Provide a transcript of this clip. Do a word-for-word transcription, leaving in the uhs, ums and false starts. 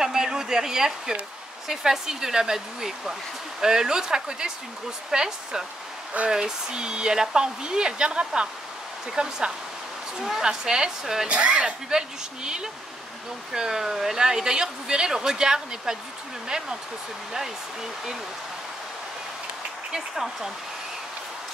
Chamallow derrière que c'est facile de l'amadouer, quoi. Euh, l'autre à côté, c'est une grosse peste. Euh, si elle n'a pas envie, elle viendra pas. C'est comme ça. C'est une princesse, elle c'est la plus belle du chenil. Donc, euh, elle a... Et d'ailleurs, vous verrez, le regard n'est pas du tout le même entre celui-là et, et, et l'autre. Qu'est-ce que t'as entendu?